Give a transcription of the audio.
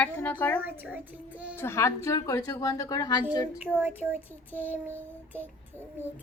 প্রার্থনা করো, হাত জোর করে, চোখ বন্ধ করো, হাত জোর।